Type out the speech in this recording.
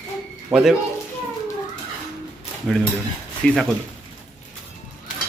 ಒದೆ ನೋಡಿ ನೋಡಿ ನೋಡಿ, ಸೀಸ್ ಹಾಕೋದು.